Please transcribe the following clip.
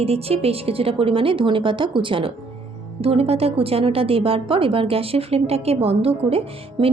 দিচ্ছি বেশ কিছুটা পরিমাণে ধনেপাতা কুচানো। ধনেপাতা কুচানোটা দেবার পর এবার গ্যাসের ফ্লেমটাকে বন্ধ করে।